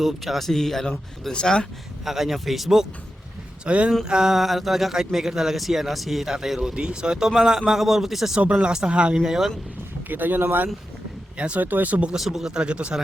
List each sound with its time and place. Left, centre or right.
0.0 s speech: centre
1.3 s speech: left
2.0 s speech: centre
3.7 s a man's voice: right
4.0 s a man's voice: centre
4.4 s a man's voice: centre
7.8 s a man's voice: centre
8.4 s a man's voice: right
9.1 s speech: centre
10.1 s speech: right
11.3 s speech: right
11.6 s speech: right
12.1 s speech: centre
12.5 s a man's voice: right